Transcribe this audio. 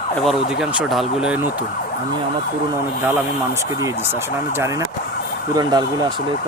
এবার অধিকাংশ ডালগুলোই নতুন। আমি আমার পুরনো অনেক ডাল আমি মানুষকে দিয়ে দিচ্ছি। আসলে আমি জানি না পুরান ডালগুলো আসলে।